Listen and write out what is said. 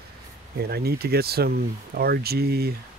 And I need to get some RG.